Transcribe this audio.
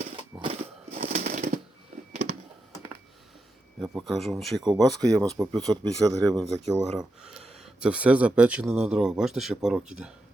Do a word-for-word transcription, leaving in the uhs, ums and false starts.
О. Я покажу вам, ще й ковбаска є у нас по п'ятсот п'ятдесят гривень за кілограм. Це все запечене на дровах. Бачите, ще парок іде.